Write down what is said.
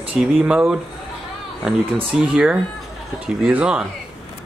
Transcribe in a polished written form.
TV mode, and you can see here the TV is on.